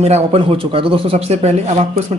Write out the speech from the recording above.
मेरा ओपन हो चुका है। तो दोस्तों सबसे पहले अब आपको इसमें